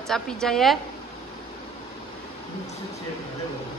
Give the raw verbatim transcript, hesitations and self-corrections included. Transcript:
ચા પી જાય.